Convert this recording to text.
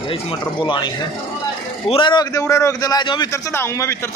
इसमें टर्बो लानी है। उरे रोक दे, उरे रोक दे, ला दो, भीतर चढ़ाऊं मैं, भीतर।